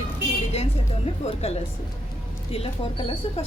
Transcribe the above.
Two designs అయితే ఉన్నాయి, four colours. దీనిలో four colours. First.